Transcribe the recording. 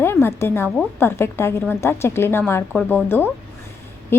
ಮತ್ತು ನಾವು ಪರ್ಫೆಕ್ಟ್ ಆಗಿರುವಂಥ ಚಕ್ಲಿನ ಮಾಡ್ಕೊಳ್ಬೋದು.